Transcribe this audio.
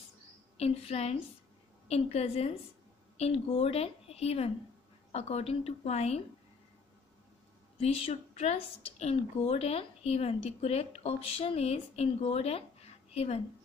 In friends, in cousins, in God and heaven. According to poem, we should trust in God and heaven. The correct option is in God and heaven.